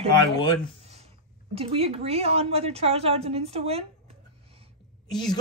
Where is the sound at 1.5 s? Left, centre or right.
Centre.